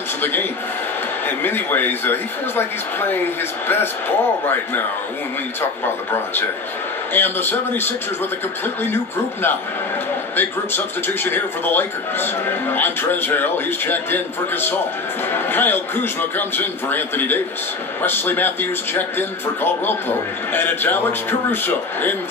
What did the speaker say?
Of the game. In many ways, he feels like he's playing his best ball right now when you talk about LeBron James. And the 76ers with a completely new group now. Big group substitution here for the Lakers. Montrezl Harrell, he's checked in for Gasol. Kyle Kuzma comes in for Anthony Davis. Wesley Matthews checked in for Caldwell Pope. And it's Alex Caruso in.